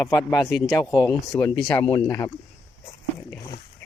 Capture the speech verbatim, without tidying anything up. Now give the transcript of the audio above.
ฟัดบาซินเจ้าของสวนพิชามนนะครับ